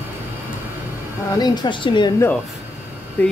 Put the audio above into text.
And interestingly enough, the